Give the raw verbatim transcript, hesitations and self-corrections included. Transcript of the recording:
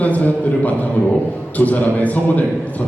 서약들을 바탕으로 두 사람의 성혼을.